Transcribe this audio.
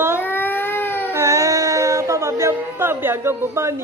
哎，爸爸不要抱表哥，不抱你。